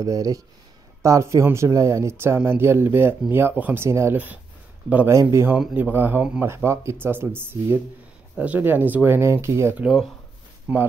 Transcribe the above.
بارك. طالب فيهم جملة، يعني الثمن ديال البيع 150,000 ب40 بهم. اللي بغاهم مرحبا يتصل بالسيد. رجل يعني زوينين كياكلوا.